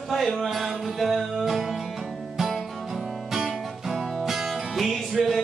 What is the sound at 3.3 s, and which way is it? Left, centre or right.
Music, centre.